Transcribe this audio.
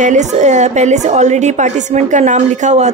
पहले से already participant का नाम लिखा हुआ।